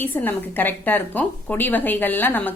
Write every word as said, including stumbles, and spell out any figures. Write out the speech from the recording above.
Season நமக்கு கரெக்டாக இருக்கும். கொடி வகைகள்லாம் நமக்கு.